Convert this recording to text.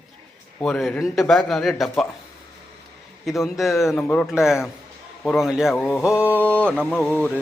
ஒரு 2 பேக் நிறைய டப்பா. இது வந்து நம்ம ரோட்டில் போடுவாங்க இல்லையா, ஓஹோ நம்ம ஊர்.